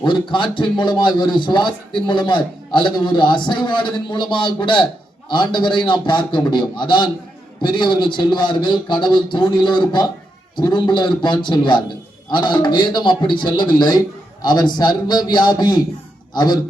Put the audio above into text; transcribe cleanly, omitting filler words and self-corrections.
ஒரு காற்றின் மூலமாய், ஒரு சுவாசத்தின் மூலமாய், அல்லது ஒரு அசைவாடுதலின் மூலமாக கூட ஆண்டவரை நாம் பார்க்க முடியும். அதான் பெரியவர்கள் சொல்வார்கள், கடவுள் தூணிலும் இருப்பான் துரும்புல இருப்பான்னு சொல்வார்கள். ஆனால் வேதம் அப்படி சொல்லவில்லை. அவர் சர்வ வியாபி, அவர்.